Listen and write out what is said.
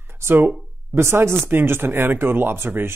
So besides this being just an anecdotal observation,